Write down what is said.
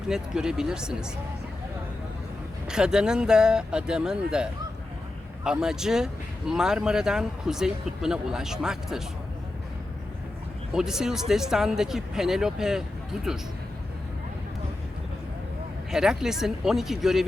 Net görebilirsiniz. Kadının da adamın da amacı Marmara'dan Kuzey Kutbu'na ulaşmaktır. Odysseus destanındaki Penelope budur. Herakles'in 12 görevi.